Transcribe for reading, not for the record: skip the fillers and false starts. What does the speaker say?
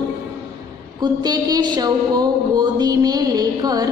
कुत्ते के शव को गोदी में लेकर।